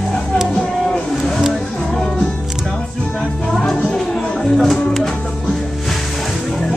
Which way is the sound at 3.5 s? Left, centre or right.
Centre.